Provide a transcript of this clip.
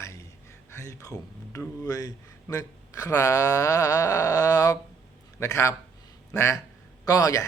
ให้ผมด้วยนะครับ นะครับนะก็อย่า